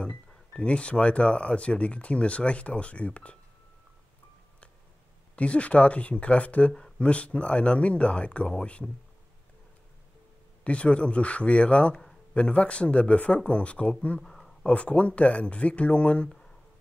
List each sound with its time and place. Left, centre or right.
0.0 s speech: left
5.3 s speech: left
10.6 s speech: left
11.9 s a sound: centre
12.4 s speech: left
14.2 s a sound: centre
14.6 s speech: left